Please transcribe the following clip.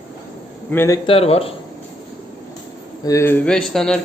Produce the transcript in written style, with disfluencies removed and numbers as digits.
Melekler var. 5 tane.